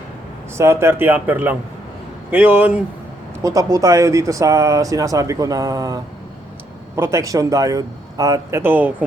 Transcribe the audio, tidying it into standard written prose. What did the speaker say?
Sa 30 ampere lang. Ngayon, punta po tayo dito sa sinasabi ko na protection diode. At ito, kung